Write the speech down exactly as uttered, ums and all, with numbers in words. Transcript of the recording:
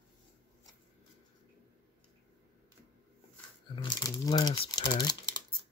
And our last pack.